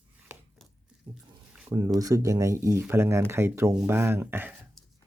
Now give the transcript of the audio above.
คุณรู้สึกยังไงอีกพลังงานใครตรงบ้างอ่ะ